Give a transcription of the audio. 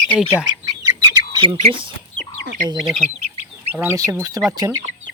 এইটা 3 পিস। এই যে দেখুন, আপনারা নিশ্চয়ই বুঝতে পারছেন।